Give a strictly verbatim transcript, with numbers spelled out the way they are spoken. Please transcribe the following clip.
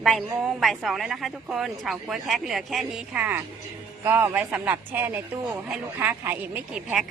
บ่ายโมงบ่ายสองแล้วนะคะ ทุกคนเฉาก๊วยแพ็คเหลือแค่นี้ค่ะ ก็ไว้สำหรับแช่ในตู้ให้ลูกค้าขายอีกไม่กี่แพ็ค。